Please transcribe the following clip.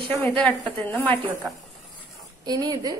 ശേഷം ഇത് അടുപ്പത്ത് നിന്ന് മാറ്റി വെക്കാം. ഇനി ഇത്